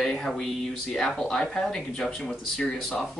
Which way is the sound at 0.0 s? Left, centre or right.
Centre.